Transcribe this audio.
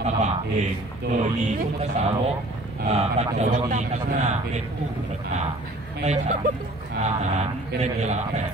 บะเองโดยมีพุทธสาวก ปัญจวัคคีย์ทั้งห้าเป็นผู้อุปถากไม่ฉันอาหารเป็นเวลา8